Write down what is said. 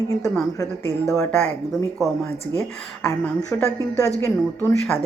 কিন্তু মাংসতে তেল দেওয়াটা একদমই কম আজকে। আর মাংসটা কিন্তু আজকে নতুন স্বাদে।